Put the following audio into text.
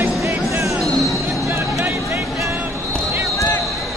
Takedown. Good job. You got your takedown. Here, back.